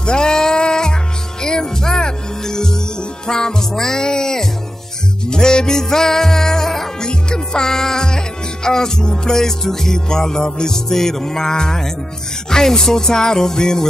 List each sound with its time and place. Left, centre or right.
0.0 s music: left
7.0 s music: left